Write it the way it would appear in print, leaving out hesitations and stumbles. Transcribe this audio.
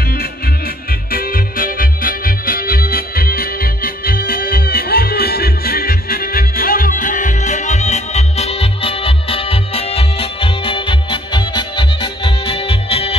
Bogušići, ajmo krenite naprijed.